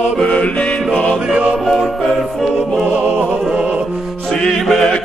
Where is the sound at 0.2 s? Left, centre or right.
Left.